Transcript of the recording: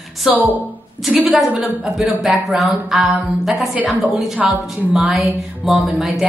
So to give you guys a bit of background, like I said, I'm the only child between my mom and my dad.